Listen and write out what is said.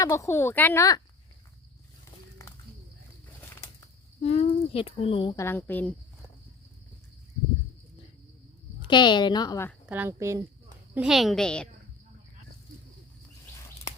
บ่คู่กันเนาะ เห็ดหูหนูกำลังเป็น แก่เลยเนาะวะกำลังเป็น มันแห้งแดด